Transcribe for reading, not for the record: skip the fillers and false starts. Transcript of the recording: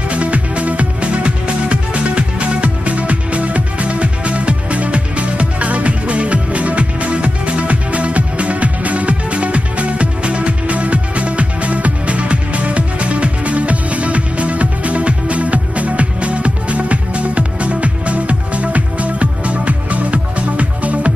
I'll be waiting.